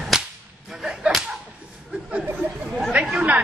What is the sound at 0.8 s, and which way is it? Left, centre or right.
Whip, centre.